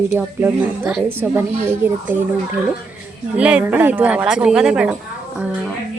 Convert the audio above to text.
Video upload ಮಾಡ್ತಾರೆ. So ಬನ್ನಿ, ಹೇಗಿರುತ್ತೆ ಏನು ಅಂತ ಹೇಳಿ ನೋಡೋಣ. ಇಲ್ಲೇ ಇದ್ಬಿಡೋಣ, ಇದು ಆ್ಯಕ್ಚುಲಿ ಒಳಗೆ ಹೋಗೋದೇ ಬೇಡ. ಇದು.